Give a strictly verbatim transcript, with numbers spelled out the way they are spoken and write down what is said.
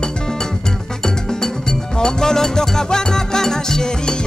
Mokolo tokabwanaka na chérie.